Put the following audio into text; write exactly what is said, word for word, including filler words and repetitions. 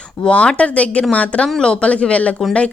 Water దగ్గర మాత్రం లోపలికి వెళ్ళకుండా.